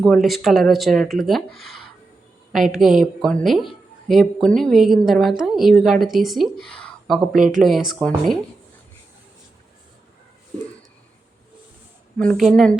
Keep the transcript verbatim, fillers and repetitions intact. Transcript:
Goldish colour వచ్చేటట్లుగా లైట్గా వేపుకోండి. వేపుకుని వేగిన తర్వాత ఇవి కాడ తీసి ఒక ప్లేట్లో వేసుకోండి. మనకి ఏంటంటే.